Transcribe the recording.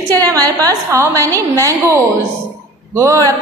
Picture है हमारे पास, how many mangoes. Good.